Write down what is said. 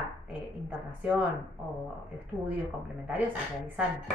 Internación o estudios complementarios se realizan.